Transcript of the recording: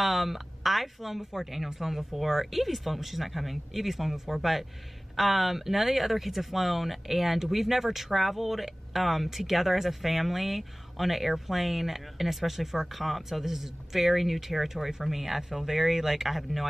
I've flown before, Daniel's flown before, Evie's flown, well, she's not coming. Evie's flown before, but none of the other kids have flown, and we've never traveled together as a family on an airplane, and especially for a comp. So this is very new territory for me. I feel very like I have no